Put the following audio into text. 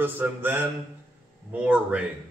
And then more rain.